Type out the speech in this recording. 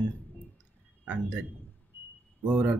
And the overall.